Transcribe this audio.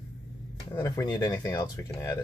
And then if we need anything else, we can add it.